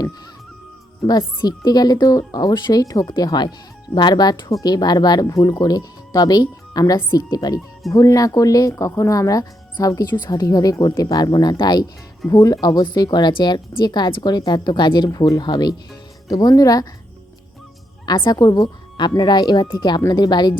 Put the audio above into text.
বা শিখতে গেলে তো অবশ্যই ঠকতে হয়, বারবার ঠকে বারবার ভুল করে তবেই আমরা শিখতে পারি। ভুল না করলে কখনো আমরা সব কিছু সঠিকভাবে করতে পারবো না। তাই ভুল অবশ্যই করা চাই, আর যে কাজ করে তার তো কাজের ভুল হবেই। তো বন্ধুরা, আশা করব আপনারা এবার থেকে আপনাদের বাড়ির।